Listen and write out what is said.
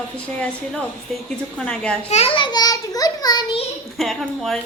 অফিসে গেছিলো, অফিস থেকে কিছুক্ষণ আগে আসলো। Hello guys, good morning. এখন।